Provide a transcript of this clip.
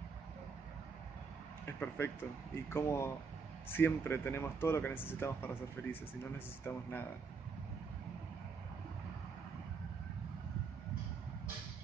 Es perfecto. Y cómo siempre tenemos todo lo que necesitamos para ser felices y no necesitamos nada.